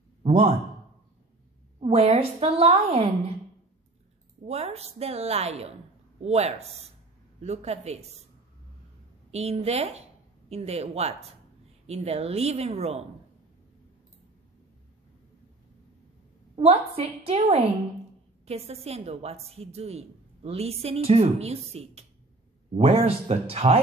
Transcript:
1. Where's the lion? Where's the lion? Where's? Look at this. In the what? In the living room. What's it doing? ¿Qué está haciendo? What's he doing? Listening to 2. music. Where's the tiger?